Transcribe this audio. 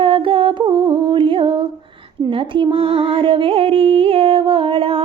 ભૂલ્યો, નથી માર વેરીએ વળા.